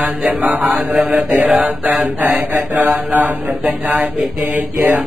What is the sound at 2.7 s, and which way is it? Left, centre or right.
Mantra, right.